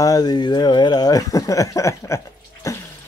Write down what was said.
Ah, sí, video era.